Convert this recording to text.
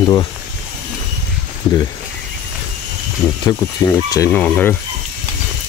Đua để thế của chính cái chế nó thôi.